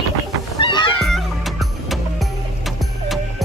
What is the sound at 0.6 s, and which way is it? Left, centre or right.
Music, centre.